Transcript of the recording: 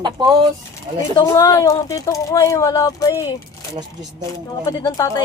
Tapos. Dito nga, yung tito ko nga eh, wala pa eh. Alas 10 daw yung Yung kapatid ng tatay.